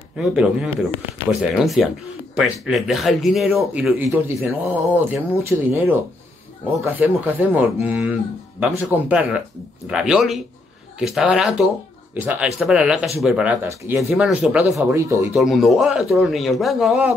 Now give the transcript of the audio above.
Mira qué pelo, mira qué pelo. Pues te denuncian. Pues les deja el dinero y todos dicen, oh, tiene mucho dinero. Oh, ¿qué hacemos? ¿Qué hacemos? Vamos a comprar ravioli, que está barato. Estaban las latas súper baratas. Y encima nuestro plato favorito. Y todo el mundo, ¡oh! Todos los niños, venga, va.